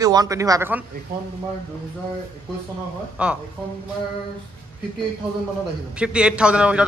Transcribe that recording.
125 এখন। এইখন তোমাৰ 2021 চনৰ হয়। এইখন তোমাৰ 58,000 মানত আহি যাব। 58,000ৰ ভিতৰত।